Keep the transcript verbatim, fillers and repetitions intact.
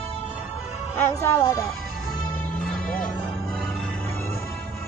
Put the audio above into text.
I'm sorry about that.